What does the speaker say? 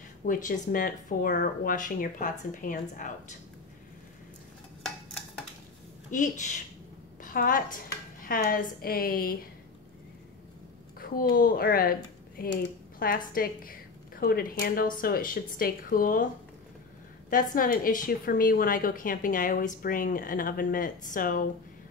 which is meant for washing your pots and pans out. Each pot has a cool or a plastic coated handle, so it should stay cool. That's not an issue for me when I go camping. I always bring an oven mitt, so